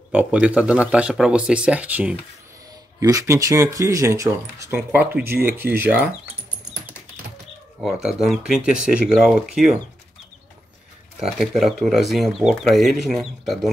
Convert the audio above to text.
Para poder tá dando a taxa para vocês certinho. E os pintinhos aqui, gente, ó, estão 4 dias aqui já. Ó, tá dando 36 graus aqui, ó. Tá a temperaturazinha boa para eles, né? Tá dando.